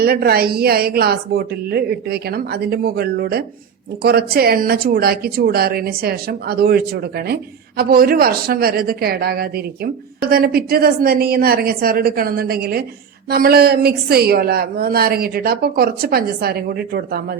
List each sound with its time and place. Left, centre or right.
0.0 s speech: right